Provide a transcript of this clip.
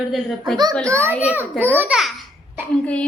రేపు తగ్గిపోవాలి, హాయిగా అయిపోతాడు. ఇంకా.